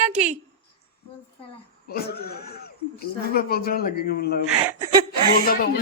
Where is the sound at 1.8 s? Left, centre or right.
Left.